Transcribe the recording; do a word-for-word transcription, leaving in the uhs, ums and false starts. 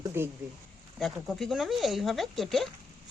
দেখবে। দেখো কপিগুলো আমি এইভাবে কেটে।